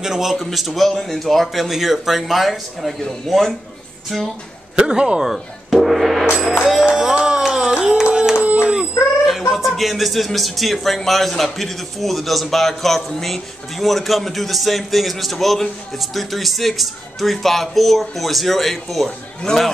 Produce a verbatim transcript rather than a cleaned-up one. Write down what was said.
I'm going to welcome Mister Weldon into our family here at Frank Myers. Can I get a one, two, Hit hard. Hey, all right, everybody. Hey, once again, this is Mister T at Frank Myers, and I pity the fool that doesn't buy a car from me. If you want to come and do the same thing as Mister Weldon, it's three three six, three five four, four zero eight four. No.